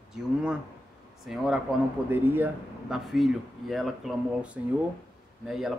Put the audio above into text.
De uma senhora a qual não poderia dar filho, e ela clamou ao Senhor, né, e ela